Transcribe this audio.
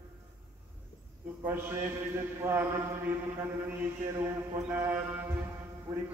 Dufashe tuze twame twibukana umwizero w'uko natwe uri.